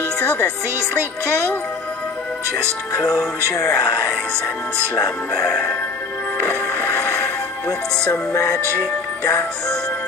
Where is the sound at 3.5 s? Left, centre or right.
Left.